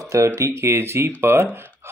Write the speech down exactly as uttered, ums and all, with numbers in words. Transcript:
thirty kilograms per.